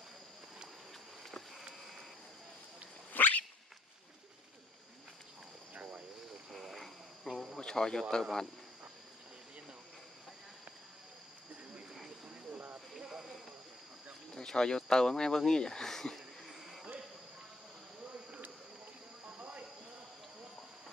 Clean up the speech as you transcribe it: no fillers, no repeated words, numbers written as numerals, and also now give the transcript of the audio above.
អូឆយកទៅបានទៅឆយកទៅហ្នឹងវើងាយ។